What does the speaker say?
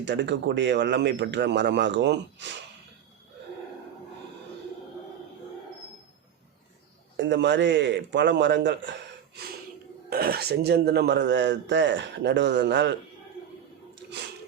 தடுக்கக்கூடிய வல்லமை பெற்ற மரமாகவும் இந்த மாதிரி பல மரங்கள் செஞ்சந்தன மரத்தை நடுவதனால்.